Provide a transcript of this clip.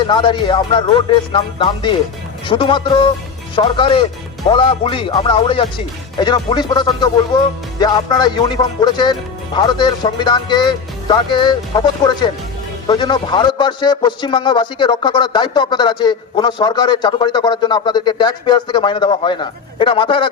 না দাঁড়িয়ে আমরা রোড রেস নাম দিয়ে শুধুমাত্র সরকারের বলা বুলি আমরা আউড়ে যাচ্ছি। এই জন্য পুলিশ প্রশাসনকে বলবো যে আপনারা ইউনিফর্ম পরেছেন, ভারতের সংবিধানকে তাকে শপথ করেছেন, তো জন্য ভারতবর্ষে পশ্চিমবাংলাবাসীকে রক্ষা করার দায়িত্ব আপনাদের আছে। কোনো সরকারের চাটুকারিতা করার জন্য আপনাদেরকে ট্যাক্স পেয়ার্স থেকে মাইনে দেওয়া হয় না, এটা মাথায় রাখবেন।